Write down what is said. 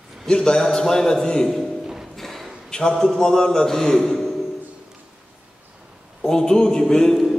Bir dayatmayla değil, çarpıtmalarla değil, olduğu gibi.